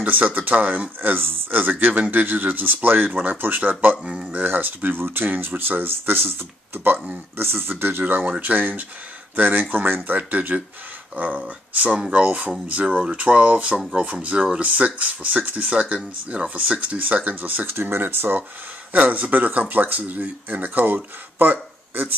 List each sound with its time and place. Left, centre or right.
0.0 s speech: right
4.0 s speech: centre
4.3 s speech: right
17.7 s speech: right
18.9 s speech: right